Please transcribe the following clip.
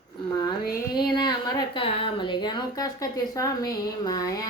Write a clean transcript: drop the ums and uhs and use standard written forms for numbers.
ಮಾವಿನ ಮರಕ ಮಲಿಗನು ಕಸ್ಕತಿ ಸ್ವಾಮಿ ಮಾಯ.